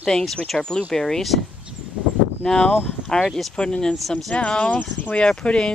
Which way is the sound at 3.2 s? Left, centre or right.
Centre.